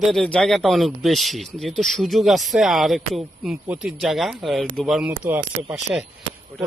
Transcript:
জায়গাটা অনেক বেশি, যেহেতু সুযোগ আছে আর একটু পতিত জায়গা, ডুবার মতো আছে পাশে।